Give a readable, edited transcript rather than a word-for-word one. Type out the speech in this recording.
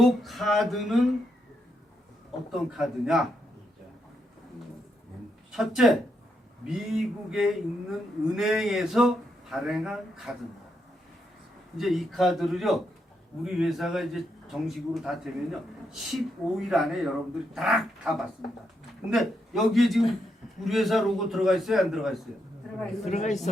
이 카드는 어떤 카드냐? 첫째, 미국에 있는 은행에서 발행한 카드입니다. 이제 이 카드를요, 우리 회사가 이제 정식으로 다 되면요, 15일 안에 여러분들이 딱 다 받습니다. 근데 여기에 지금 우리 회사 로고 들어가 있어요? 안 들어가 있어요? 들어가 있어.